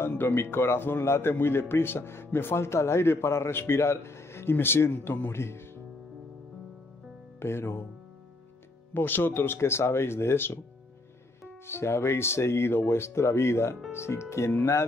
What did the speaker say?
Mi corazón late muy deprisa, me falta el aire para respirar y me siento morir. Pero vosotros que sabéis de eso, si habéis seguido vuestra vida, si quien nadie